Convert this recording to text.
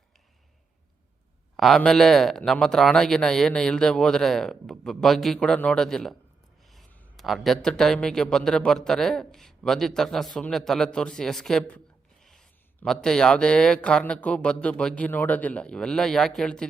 ಆಮೇಲೆ ನಮ್ಮ ಹತ್ರ ಹಣ ಗಿಣ ಏನು ಇಲ್ಲದೆ ಹೋದರೆ ಬಗ್ಗಿ ಕೂಡ ನೋಡೋದಿಲ್ಲ. ಆ ಡೆತ್ ಟೈಮಿಗೆ ಬಂದರೆ ಬರ್ತಾರೆ, ಬಂದಿದ ತಕ್ಷಣ ಸುಮ್ಮನೆ ತಲೆ ತೋರಿಸಿ ಎಸ್ಕೇಪ್. ಮತ್ತು ಯಾವುದೇ ಕಾರಣಕ್ಕೂ ಬಗ್ಗಿ ನೋಡೋದಿಲ್ಲ. ಇವೆಲ್ಲ ಯಾಕೆ ಹೇಳ್ತಿದ್ದೀನಿ?